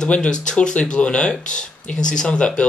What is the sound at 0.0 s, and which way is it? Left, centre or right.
Speech, centre.